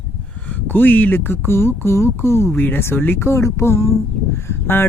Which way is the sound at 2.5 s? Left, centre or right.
Left.